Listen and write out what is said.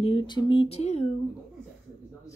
New to me too.